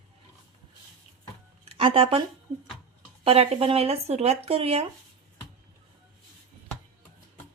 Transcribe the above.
आता आपण पराठे बनवायला सुरुवात करूया.